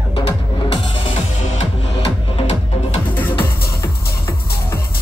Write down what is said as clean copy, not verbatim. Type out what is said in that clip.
(no speech)